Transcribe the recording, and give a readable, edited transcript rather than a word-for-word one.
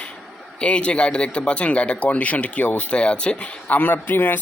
এই যে গাড়িটা দেখতে পাচ্ছেন, গাড়িটার কন্ডিশনটা কী অবস্থায় আছে। আমরা প্রিমিয়াম।